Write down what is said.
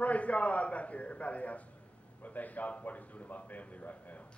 Praise God back here. Everybody else. Well, thank God for what He's doing in my family right now.